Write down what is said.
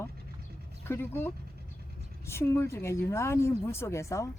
그리고 식물 중에 유난히 물속에서.